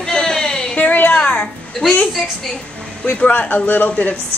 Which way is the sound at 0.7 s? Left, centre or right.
Left.